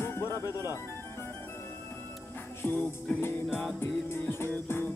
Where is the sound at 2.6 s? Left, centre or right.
Left.